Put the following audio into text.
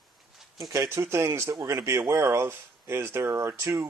Okay, two things that we're going to be aware of is there are two